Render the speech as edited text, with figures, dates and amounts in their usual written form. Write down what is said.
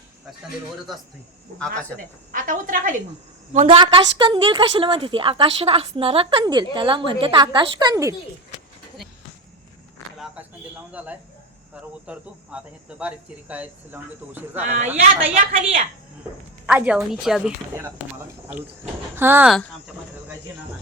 आकाश कंदील वरच असतोय आकाशात. असू द्या. आता उतरा खाली मग. मग आकाश कंदील कशाला म्हणते ते? आकाशात असणारा कंदील, त्याला म्हणतात आकाश कंदील. त्याला आकाश कंदील लावून झालाय तर उतरतो आता. हे बारीक चिरी काय लावून घेतो, उशीर झाला. हा, या आता, या खाली या. आ जाओ नीचे अभी. येणार तुम्हाला हळूच. हा. आमच्या पत्र्याला काय जिना नाही.